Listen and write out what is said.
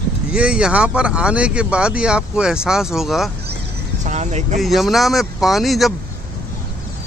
ये यहाँ पर आने के बाद ही आपको एहसास होगा कि यमुना में पानी जब।